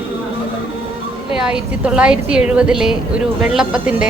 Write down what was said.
1970-ലെ ഒരു വെള്ളപ്പത്തിന്റെ.